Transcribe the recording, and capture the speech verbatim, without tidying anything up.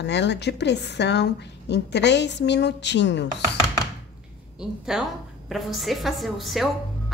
Panela de pressão em três minutinhos. Então, para você fazer o seu